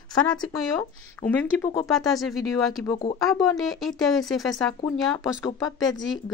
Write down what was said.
Fanatik mwen yo, ou menm ki poko pataje videyo a, ki poko abòne, enterese fè sa kounya paske ou pap pèdi.